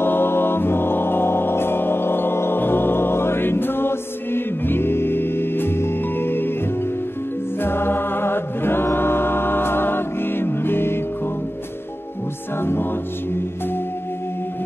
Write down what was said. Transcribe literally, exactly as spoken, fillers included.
Moj nosi mir za dragim likom u samoći.